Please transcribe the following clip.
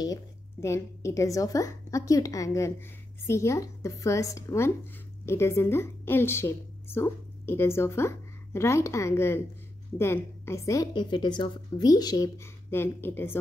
Then it is of a acute angle. See here, the first one, it is in the L shape, so it is of a right angle. Then I said if it is of V shape, then it is